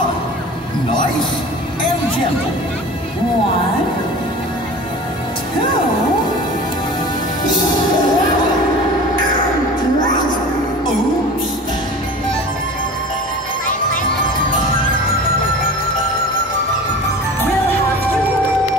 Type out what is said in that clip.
Nice and gentle. 1, 2. Oops. We'll have you.